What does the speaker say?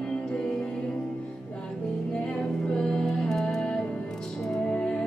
Like we never had a chance.